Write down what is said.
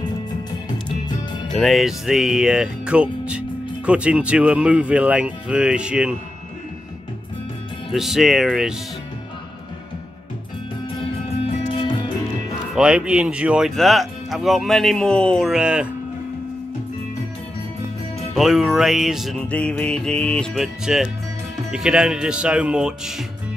And there's the cut into a movie length version, the series. Well, I hope you enjoyed that. I've got many more Blu-rays and DVDs, but you can only do so much.